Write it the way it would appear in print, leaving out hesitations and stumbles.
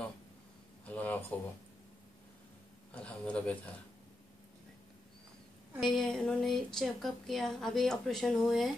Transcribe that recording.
الان هم خوبم، الحمدلله بهتر. ये उन्होंने चेकअप किया, अभी ऑपरेशन हुए।